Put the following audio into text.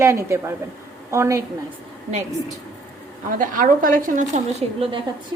নিতে পারবেন, অনেক নাইস। নেক্সট আমাদের আরও কালেকশন আছে, আমরা সেগুলো দেখাচ্ছি।